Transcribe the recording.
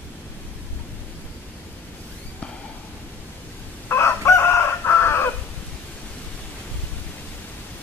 (no speech)